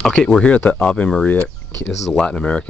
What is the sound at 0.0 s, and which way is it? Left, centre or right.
Speech, centre.